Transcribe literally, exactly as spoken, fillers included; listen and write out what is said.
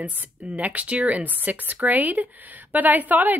Next year in sixth grade, but I thought I'd